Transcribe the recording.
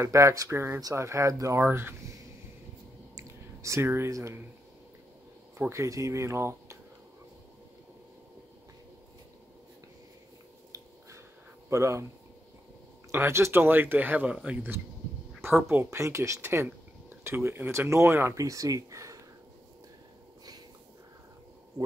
Had bad experience. I've had the R series and 4K TV and all. But I just don't like they have a like this purple pinkish tint to it, and it's annoying on PC.